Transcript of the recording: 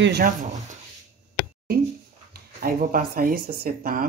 Eu já volto. Aí, vou passar esse acetato.